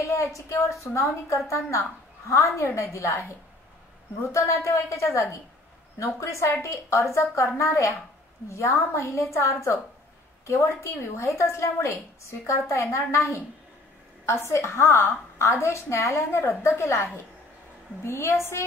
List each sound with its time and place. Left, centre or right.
0.0 s a woman's voice: left
4.2 s a woman's voice: left